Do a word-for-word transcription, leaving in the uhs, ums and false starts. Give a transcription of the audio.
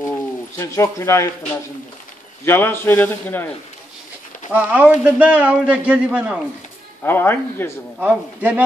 Oo, sen çok günah ettin ha şimdi. Yalan söyledin, günah ettin. Ha, orada da orada gezi bana orada. Ama hangi gezi bu? Abi deme.